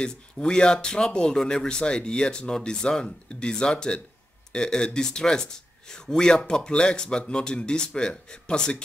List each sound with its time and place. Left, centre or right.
0.0 s speech: centre